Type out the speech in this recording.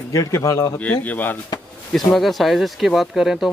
Gate के बाहर लगा सकते हैं। गेट के बाहर। इसमें अगर साइजेस की बात करें तो।